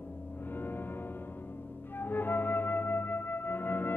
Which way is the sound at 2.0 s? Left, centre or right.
Left.